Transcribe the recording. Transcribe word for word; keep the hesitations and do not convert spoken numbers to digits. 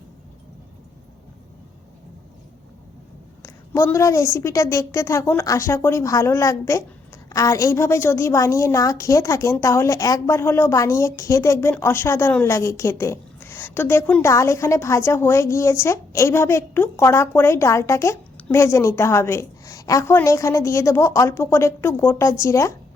বন্ধুরা, রেসিপিটা দেখতে থাকুন, আশা করি ভালো লাগবে। আর এইভাবে যদি বানিয়ে না খেয়ে থাকেন তাহলে একবার হলেও বানিয়ে খেয়ে দেখবেন, অসাধারণ লাগে খেতে। তো দেখুন, ডাল এখানে ভাজা হয়ে গিয়েছে। এইভাবে একটু কড়া করেই ডালটাকে ভেজে নিতে হবে। এখন এখানে দিয়ে দেবো অল্প করে একটু গোটা জিরা।